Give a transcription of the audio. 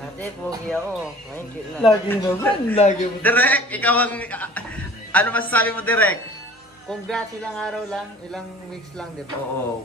Ate, pogi ako. Ngayon, cute na. Lagi naman, lagi mo. Direk, ikaw ang... Ano masasabi mo, Direk? Congrats, ilang araw lang, ilang weeks lang, di ba? Oo.